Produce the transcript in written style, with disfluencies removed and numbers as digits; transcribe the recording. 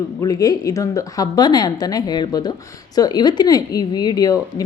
ಇದೊಂದು ಹಬ್ಬನೇ ಅಂತಲೇ ಹೇಳ್ಬೋದು. ಸೊ ಇವತ್ತಿನ ಈ ವಿಡಿಯೋ.